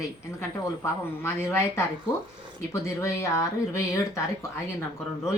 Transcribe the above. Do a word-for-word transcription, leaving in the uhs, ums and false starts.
ఎందుకంటే వాళ్ళు పాపం మాది ఇరవై ఐదు తారీఖు, ఇప్పుడు ఇరవై ఆరు ఇరవై ఏడు తారీఖు ఆగిండ్రు అనుకో, రెండు రోజులు.